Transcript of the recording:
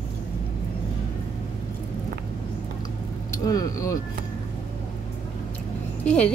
ที่เห็น